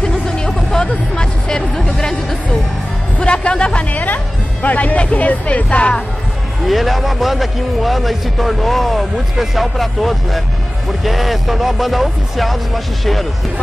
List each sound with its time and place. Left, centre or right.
0.0 s hubbub: centre
1.9 s music: centre
3.2 s music: left
3.9 s speech: left
6.6 s a man's voice: centre